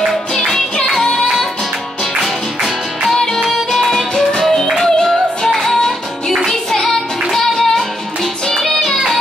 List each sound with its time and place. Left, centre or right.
3.4 s music: centre